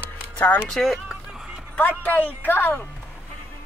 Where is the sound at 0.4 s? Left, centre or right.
Left.